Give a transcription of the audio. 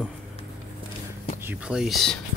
Is you place